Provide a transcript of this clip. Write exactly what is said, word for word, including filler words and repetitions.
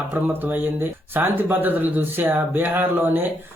అప్రమత్తమయ్యింది. శాంతి భద్రతల దృష్ట్యా బీహార్లోని